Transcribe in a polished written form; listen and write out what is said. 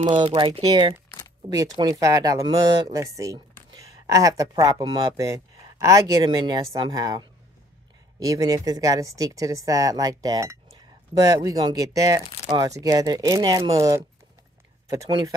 Mug right there. It'll be a $25 mug. Let's see. I have to prop them up and I get them in there somehow. Even if it's got to stick to the side like that. But we're going to get that all together in that mug for $25.